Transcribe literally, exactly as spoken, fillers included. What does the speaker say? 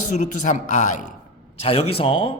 루트 삼 i. 자, 여기서.